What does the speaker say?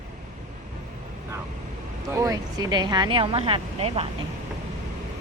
อ้าว โอ้ยสิได้หาแนวมาหัดได้บาดนี่